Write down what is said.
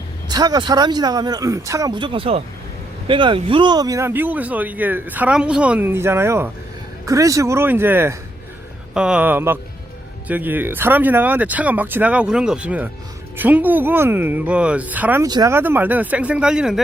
차가 사람이 지나가면 차가 무조건 서. 그러니까 유럽이나 미국에서 이게 사람 우선이잖아요. 그런 식으로 이제 막 저기 사람 지나가는데 차가 막 지나가고 그런 거 없으면, 중국은 뭐 사람이 지나가든 말든 쌩쌩 달리는데.